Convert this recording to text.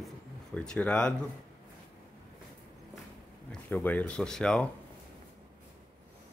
Foi tirado. Aqui é o banheiro social.